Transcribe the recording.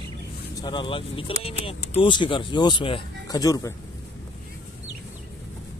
छर्रा लग निकला ही नहीं है। तू उसकी कर, जो उसमें है खजूर पे।